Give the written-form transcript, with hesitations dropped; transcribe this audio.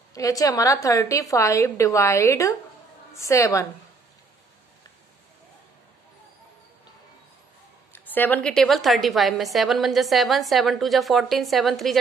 ये छे हमारा 35 डिवाइड 7। 7 की टेबल 35 में, 7 1 जा 7, 7 2 जा 14, 7 3 जा।